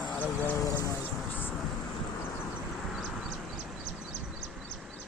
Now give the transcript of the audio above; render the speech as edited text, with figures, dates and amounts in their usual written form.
আরো বড় বড় মাছ ভাসছে।